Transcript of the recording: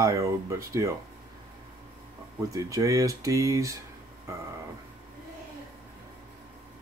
Diode, but still, with the JSTs,